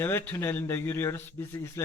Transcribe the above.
Deve tünelinde yürüyoruz. Bizi izle.